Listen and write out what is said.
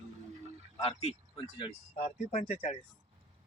Bharti 45. Bharti 45.